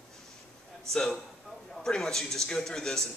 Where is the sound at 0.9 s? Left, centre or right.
Centre.